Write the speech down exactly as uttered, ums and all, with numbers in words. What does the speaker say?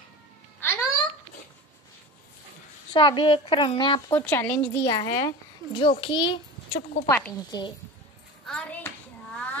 सो अभी एक फ्रेंड ने आपको चैलेंज दिया है जो कि चुटकू पार्टी के। अरे यार।